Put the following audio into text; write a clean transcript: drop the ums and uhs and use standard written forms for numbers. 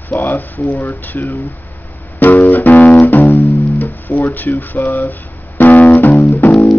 5, 4, 2, 4, 2, 5.